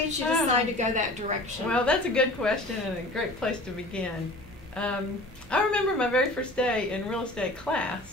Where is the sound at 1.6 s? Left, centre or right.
Centre.